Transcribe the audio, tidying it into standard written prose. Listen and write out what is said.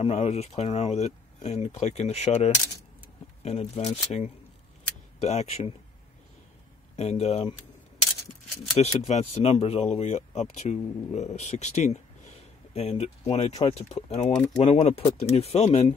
I was just playing around with it and clicking the shutter and advancing the action, and this advanced the numbers all the way up to 16. And when I tried to put, when I want to put the new film in,